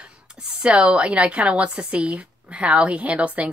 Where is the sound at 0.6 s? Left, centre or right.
Right.